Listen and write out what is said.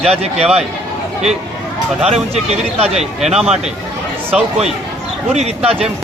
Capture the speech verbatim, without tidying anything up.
જે કહેવાય એ વધારે ઊંચે કેવી રીતના જાય એના માટે સૌ કોઈ પૂરી રીતના જેમ.